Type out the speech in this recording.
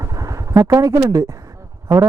മെക്കാനിക്കലുണ്ട് അവിടെ.